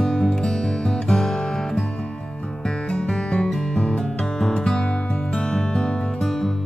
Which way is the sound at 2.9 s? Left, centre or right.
Left.